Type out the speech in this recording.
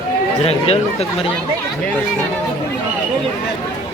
જરાક લ્યો ને તક મારી. બસ.